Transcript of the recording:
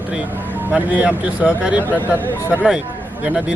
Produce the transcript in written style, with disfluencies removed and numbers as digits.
माननीय आमचे सहकारी प्रताप सरनाईक यांना दिले.